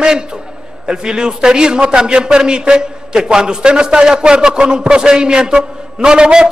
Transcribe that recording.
El filibusterismo también permite que cuando usted no está de acuerdo con un procedimiento, no lo vote.